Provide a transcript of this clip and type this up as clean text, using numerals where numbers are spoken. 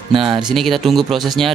Nah, di sini kita tunggu prosesnya.